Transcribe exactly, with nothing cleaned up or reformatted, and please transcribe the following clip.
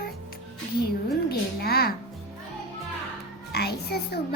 घेऊन गेला. आई ससोबा.